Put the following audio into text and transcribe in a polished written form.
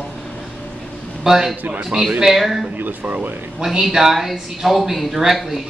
But to be fair, he lives far away. When he dies, he told me directly,